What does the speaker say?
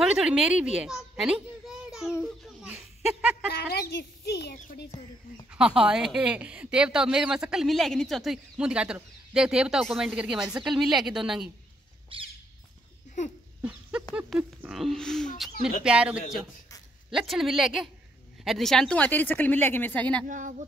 थोड़ी थोड़ी मेरी भी है, है नी? तारा जिसी है थोड़ी थोड़ी। हाँ, ते बताओ मेरे में शकल मिले है कि नीचे? तो मुंह दिखाते रहो। देख, ते बताओ कमेंट करके हमारी शकल मिले है कि दोनों की? मेरे प्यारो बच्चों, लक्षण मिले है के? अरे निशान, तू आ, तेरी शक्ल मिले है कि मेरे साथ ना? ना, वो।